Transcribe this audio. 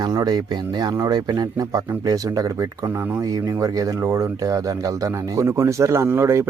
Unload అయిపోయింది. Unload అయిపోయిన వెంటనే పక్కన ప్లేస్ ఉంటే అక్కడ పెట్టుకున్నాను. ఈవినింగ్ వరకు ఏదైనా లోడ్ ఉంటే దానికి వెళ్తానని. కొన్ని కొన్నిసార్లు అన్లోడ్ అయిపోయిన.